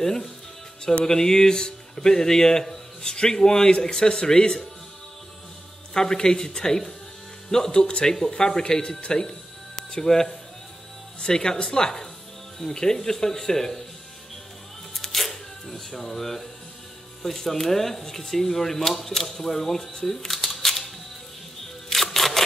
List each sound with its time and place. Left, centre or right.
0.0 s speech: centre
5.9 s speech: left
15.0 s camera: centre
17.2 s speech: centre
20.1 s camera: centre
21.9 s a sound: centre